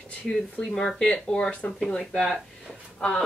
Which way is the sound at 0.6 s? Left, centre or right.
Centre.